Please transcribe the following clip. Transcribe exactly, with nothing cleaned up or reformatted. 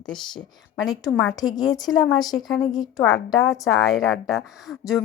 উদ্দেশ্যে। মানে একটু মাঠে গিয়েছিলাম আর সেখানে গিয়ে একটু আড্ডা, চায়ের আড্ডা জমি।